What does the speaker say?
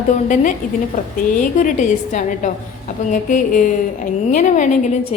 അതുകൊണ്ട് തന്നെ ഇതിന് പ്രത്യേക ഒരു ടേസ്റ്റാണ് കേട്ടോ. അപ്പോൾ നിങ്ങൾക്ക് എങ്ങനെ വേണമെങ്കിലും.